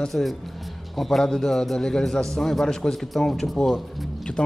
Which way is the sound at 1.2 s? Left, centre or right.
Centre.